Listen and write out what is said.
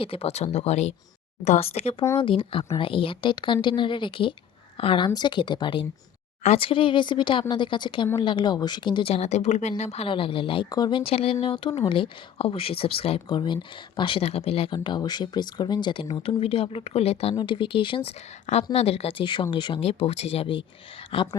খেতে পছন্দ করে। 10 থেকে 15 দিন আপনারা এয়ারটাইট কন্টেনারে রেখে আরামসে খেতে পারেন। আজকের এই রেসিপিটা আপনাদের কাছে কেমন লাগলো অবশ্যই কিন্তু জানাতে ভুলবেন না। ভালো লাগলে লাইক করবেন, চ্যানেলে নতুন হলে অবশ্যই সাবস্ক্রাইব করবেন, পাশে থাকা বেল আইকনটা অবশ্যই প্রেস করবেন যাতে নতুন ভিডিও আপলোড করলে তার নোটিফিকেশনস আপনাদের কাছে সঙ্গে সঙ্গে পৌঁছে যাবে। আপনার।